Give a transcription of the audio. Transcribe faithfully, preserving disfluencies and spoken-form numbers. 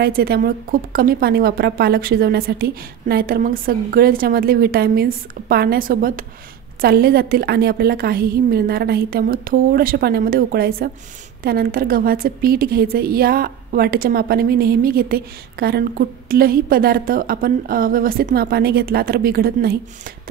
करायचे, त्यामुळे खूप कमी पाणी वापरा पालक शिजवण्यासाठी, नाहीतर मग सगळे त्याच्यामधले विटॅमिन्स पाण्यासोबत चालले जातील आणि आपल्याला काहीही मिळणार नाही. त्यामुळे थोडंसं पाण्यामध्ये उकळायचं. त्यानंतर गव्हाचं पीठ घ्यायचं. या वाटीच्या मापाने मी नेहमी घेते, कारण कुठलंही पदार्थ आपण व्यवस्थित मापाने घेतला तर बिघडत नाही.